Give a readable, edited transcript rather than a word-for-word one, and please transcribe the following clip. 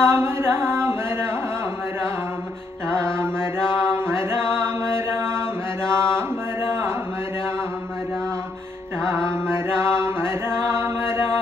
Rama Rama Rama Rama Rama Rama Rama Rama Rama Rama Rama Rama Rama Rama.